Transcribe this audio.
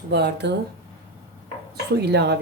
Su bardağı su ilave.